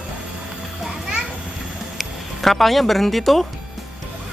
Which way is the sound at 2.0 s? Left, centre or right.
Centre.